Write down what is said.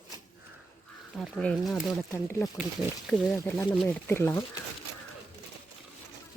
பாருங்கள், இன்னும் அதோட தண்டில் கொஞ்சம் இருக்குது, அதெல்லாம் நம்ம எடுத்துடலாம்.